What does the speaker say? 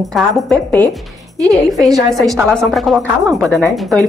Cabo PP e ele fez já essa instalação para colocar a lâmpada, né? Então ele